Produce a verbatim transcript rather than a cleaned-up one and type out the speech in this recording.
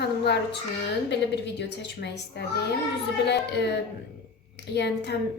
Xanımlar üçün belə bir video çəkmək istədim. Düzdür, belə e, yəni təm,